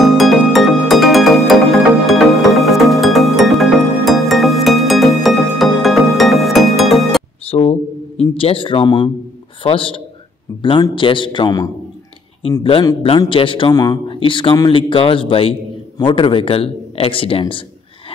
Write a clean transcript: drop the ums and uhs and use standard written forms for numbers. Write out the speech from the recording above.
So in chest trauma, first, blunt chest trauma. In blunt chest trauma, it's commonly caused by motor vehicle accidents.